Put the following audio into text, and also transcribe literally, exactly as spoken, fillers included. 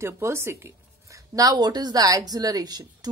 Per second. Now what is the acceleration?